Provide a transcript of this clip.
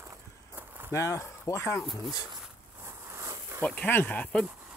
Now, what happens, what can happen,